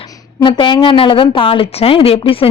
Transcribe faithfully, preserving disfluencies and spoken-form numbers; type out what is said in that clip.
நான் தேங்காய் எண்ணெயில் தான் தாளித்தேன். இது எப்படி செஞ்சு.